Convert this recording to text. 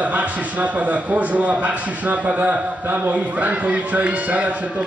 Bakšić napada Kožula, Bakšić napada tamo i Frankovića i sada će to